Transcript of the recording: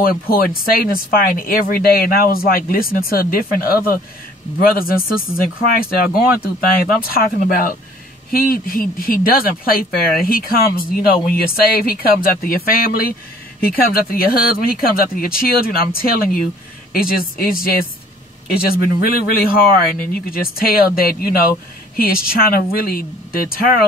Important. Satan is fighting every day, and I was like listening to different other brothers and sisters in Christ that are going through things. I'm talking about he doesn't play fair, and he comes, you know, when you're saved, he comes after your family, he comes after your husband, he comes after your children. I'm telling you, it's just been really, really hard, and you could just tell that, you know, he is trying to really deter.